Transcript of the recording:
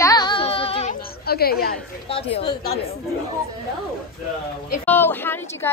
Okay, yeah. Deal. No. Oh, how did you guys?